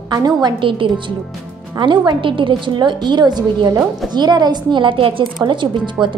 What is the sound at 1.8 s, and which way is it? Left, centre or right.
A woman's voice, right.